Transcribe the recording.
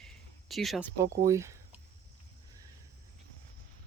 Cisza, spokój.